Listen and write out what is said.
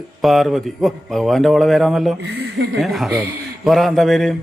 പാർവതി. ഓ, ഭഗവാന്റെ ഓളെ പേരാന്നല്ലോ. അതാണ്. പറ, എന്താ പേര്?